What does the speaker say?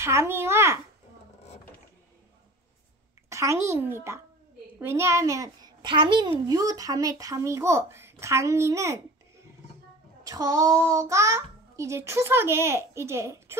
다미와 강이입니다. 왜냐하면 다미는 유담의 담이고 강이는 저가 이제 추석에 이제.